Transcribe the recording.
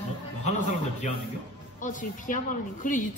너 하는 사람들 비하하는 겨? 어, 지금 비하 발언이. 그리고.